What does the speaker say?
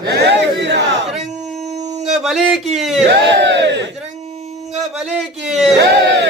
బజరంగ్ బలికి, బజరంగ్ బలికి.